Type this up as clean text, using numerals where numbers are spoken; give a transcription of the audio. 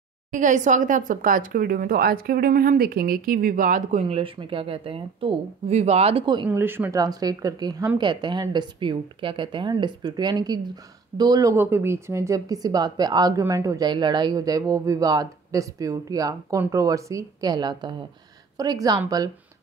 ठीक है, स्वागत है आप सबका आज के वीडियो में। तो आज के वीडियो में हम देखेंगे कि विवाद को इंग्लिश में क्या कहते हैं। तो विवाद को इंग्लिश में ट्रांसलेट करके हम कहते हैं डिस्प्यूट। क्या कहते हैं? डिस्प्यूट। यानी कि दो लोगों के बीच में जब किसी बात पे आर्ग्यूमेंट हो जाए, लड़ाई हो जाए, वो विवाद, डिस्प्यूट या कंट्रोवर्सी कहलाता है। For example,